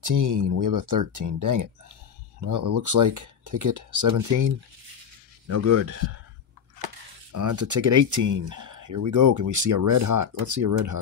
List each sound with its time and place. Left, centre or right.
0.0 s speech: right
7.3 s speech: right